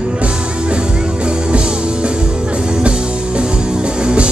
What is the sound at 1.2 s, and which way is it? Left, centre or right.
Music, right.